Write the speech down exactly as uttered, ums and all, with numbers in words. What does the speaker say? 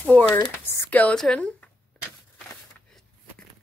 Four skeleton.